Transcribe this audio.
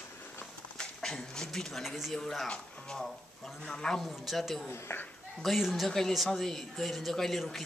Lipid भनेको चाहिँ एउटा अब भनौँ न लामो हुन्छ, त्यो गहिरो हुन्छ, कहिले सधैँ गहिरो हुन्छ, कहिले रोकिन्छ।